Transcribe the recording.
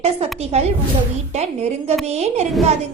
சக்திகள் உங்க வீட்டை நெருங்கவே நெருங்காதுங்க.